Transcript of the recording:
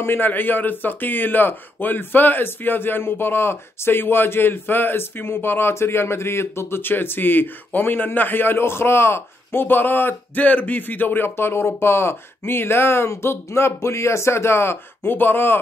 من العيار الثقيل، والفائز في هذه المباراة سيواجه الفائز في مباراة ريال مدريد ضد تشيلسي. ومن الناحية الأخرى مباراة ديربي في دوري أبطال أوروبا، ميلان ضد نابولي يا سادة، مباراة.